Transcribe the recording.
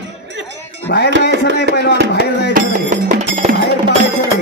बाहेर जायचं नाही पैलवान, बाहेर जायचं नाही, बाहेर पळायचं नाही.